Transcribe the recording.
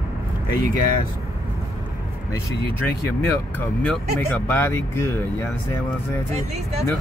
Hey, you guys, make sure you drink your milk, because milk make a body good. You understand what I'm saying to you? At least that's Milk.